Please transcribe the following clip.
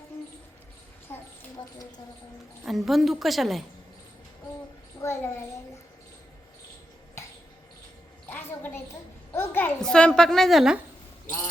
आणि बंदूक कशाला आहे? गोल मारायला. असं करायचं, उघडलं. स्वयंपाक नाही झाला? नाही.